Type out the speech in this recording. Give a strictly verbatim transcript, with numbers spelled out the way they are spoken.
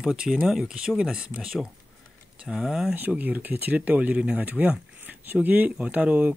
범퍼 뒤에는 이렇게 쇼크가 났습니다. 쇼크. 자, 쇼크가 이렇게 지렛대 원리로 인해 가지고요. 쇼크가 어, 따로.